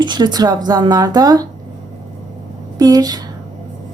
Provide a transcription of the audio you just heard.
Üçlü trabzanlarda 1.